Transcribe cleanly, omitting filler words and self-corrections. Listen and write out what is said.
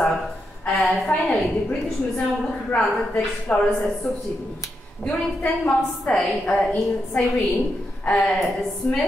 Finally, the British Museum would grant the explorers a subsidy. During 10 months stay in Cyrene, Smith